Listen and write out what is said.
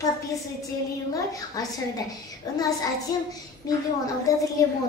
Подписывайтесь, лайк, особенно у нас 1 миллион, а вот это лимон.